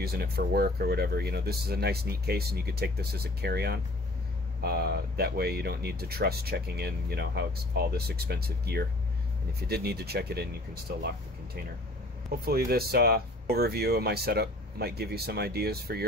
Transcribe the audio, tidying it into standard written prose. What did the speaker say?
Using it for work or whatever, you know, this is a nice, neat case, and you could take this as a carry-on. That way you don't need to trust checking in, you know, how all this expensive gear. And if you did need to check it in, you can still lock the container. Hopefully this overview of my setup might give you some ideas for your